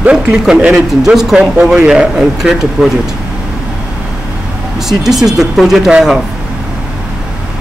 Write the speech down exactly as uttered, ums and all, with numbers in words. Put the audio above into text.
Don't click on anything, just come over here and create a project. You see, this is the project I have.